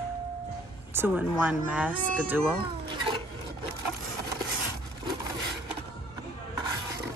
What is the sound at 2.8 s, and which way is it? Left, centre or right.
Cat, centre.